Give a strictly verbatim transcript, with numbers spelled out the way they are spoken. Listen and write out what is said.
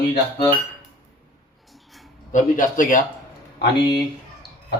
कमी जास्त कमी जास्त घ्या आणि.